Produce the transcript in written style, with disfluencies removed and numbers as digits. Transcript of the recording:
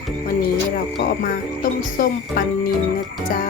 วันนี้เราก็มาต้มส้มปลานิลนะจ๊ะ